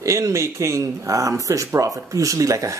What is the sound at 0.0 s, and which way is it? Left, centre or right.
Speech, right.